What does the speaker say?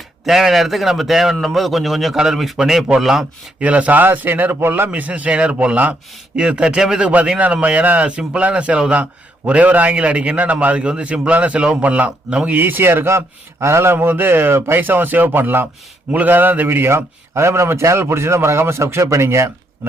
தேவையான இடத்துக்கு நம்ம தேவையான போது கொஞ்சம் கொஞ்சம் கலர் மிக்ஸ் பண்ணி போடலாம். இதில் சாதா ஸ்டெய்னர் போடலாம், மிஷின் ஸ்டெய்னர் போடலாம். இது தற்சமயத்துக்கு பார்த்தீங்கன்னா நம்ம ஏன்னா சிம்பிளான செலவு தான். ஒரே ஒரு ஆங்கிள் அடிக்கணும்னா நம்ம அதுக்கு வந்து சிம்பிளான செலவும் பண்ணலாம். நமக்கு ஈஸியாக இருக்கும். அதனால் நம்ம வந்து பைசாவும் சேவ் பண்ணலாம். உங்களுக்காக தான் இந்த வீடியோ. அதே மாதிரி நம்ம சேனல் பிடிச்சிருந்தா மறக்காமல் சப்ஸ்கிரைப் பண்ணிங்க.